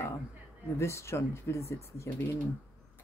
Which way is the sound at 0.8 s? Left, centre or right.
Left.